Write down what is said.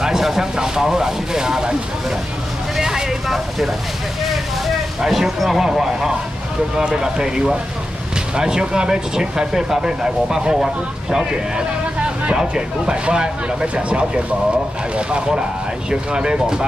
来，小香肠包好啦，谢谢啊，来，来。这边还有一包。这来。来，小干画画哈，小干要共退休啊。来，小干买1000块800免来500块元，小卷，小卷500块，有人要食小卷无？来500块来，小干买500。